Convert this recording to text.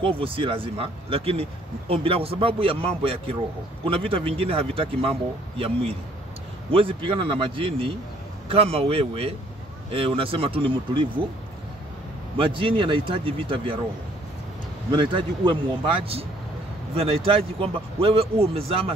Wokovu si lazima, lakini ombi lako, kwa sababu ya mambo ya kiroho. Kuna vita vingine havitaki mambo ya mwili. Huwezi pigana na majini kama wewe unasema tu ni mtulivu. Majini yanahitaji vita vya roho, vinahitaji uwe muombaji, vinahitaji kwamba wewe uwe umezama.